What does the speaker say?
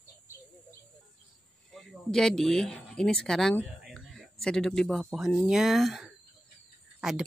Jadi ini sekarang saya duduk di bawah pohonnya, adem.